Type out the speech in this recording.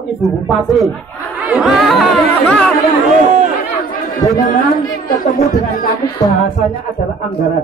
Ibu Bupati. Dengan ketemu dengan kami bahasanya adalah anggaran.